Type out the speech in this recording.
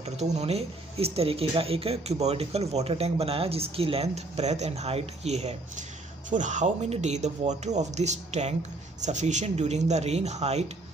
तो उन्होंने इस तरीके का एक cuboidal water tank बनाया जिसकी length, breadth and height ये है। For how many day the water of this tank sufficient during the rain height?